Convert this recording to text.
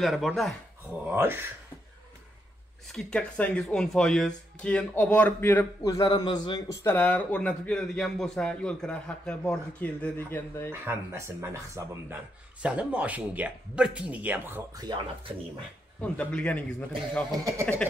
Borda. Xo'sh. Skidka qilsangiz 10%, keyin olib borib berib o'zlarimizning ustalar o'rnatib beradigan bo'lsa, yo'l kira haqi bordi keldi deganday. Hammasi mani hisobimdan. Sani maoshingga bir tiyiniga ham xiyonat qilmayman. Unda bilganingizni qiling, shohim.